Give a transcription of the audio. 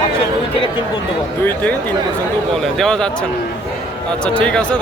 2 থেকে 3 পর্যন্ত বলে। 2 থেকে 3 পর্যন্ত বলে, দেওয়া যাচ্ছে না। আচ্ছা ঠিক আছে।